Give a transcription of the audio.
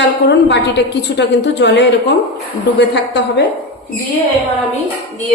খেয়াল করুন, বাটিটা কিছুটা কিন্তু জলে এরকম ডুবে থাকতে হবে। দিয়ে এবার আমি দিয়ে